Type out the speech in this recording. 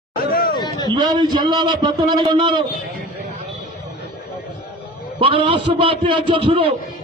ఇవాళ ఈ జిల్లాలో పెద్దలు ఉన్నారు. ఒక రాష్ట్ర పార్టీ అధ్యక్షుడు.